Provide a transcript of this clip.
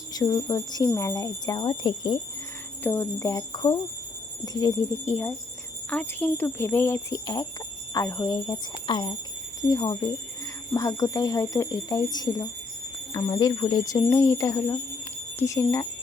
শুরু করছি মেলায় যাওয়া থেকে। তো দেখো ধীরে ধীরে কী হয়। আজ কিন্তু ভেবে গেছি এক, আর হয়ে গেছে আর এক। কী হবে, ভাগ্যটাই হয়তো এটাই ছিল, আমাদের ভুলের জন্যই এটা হলো। কিসের না।